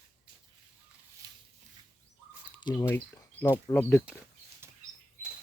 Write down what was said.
นี่ไว้รอบดึก